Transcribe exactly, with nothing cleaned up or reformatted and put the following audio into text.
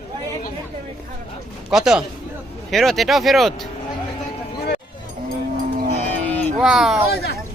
কত ফেরত? এটাও ফেরত। ওয়াও।